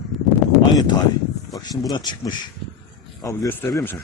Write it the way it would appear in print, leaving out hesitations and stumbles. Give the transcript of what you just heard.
Aynı tarih. Bak şimdi buradan çıkmış. Abi gösterebilir misin?